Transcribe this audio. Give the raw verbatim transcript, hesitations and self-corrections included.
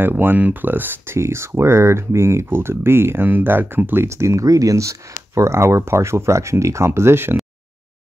one plus t squared being equal to b, and that completes the ingredients for our partial fraction decomposition.